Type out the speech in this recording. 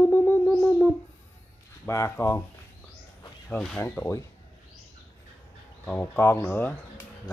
Ba con hơn tháng tuổi. Còn một con nữa.